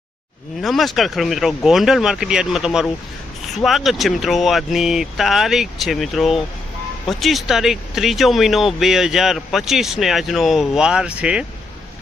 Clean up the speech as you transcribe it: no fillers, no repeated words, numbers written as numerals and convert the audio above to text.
નમસ્કાર ખેડૂત મિત્રો, ગોંડલ માર્કેટ યાર્ડમાં તમારું સ્વાગત છે. મિત્રો, આજની તારીખ છે મિત્રો 25 તારીખ, ત્રીજો મહિનો 2025ને આજનો વાર છે.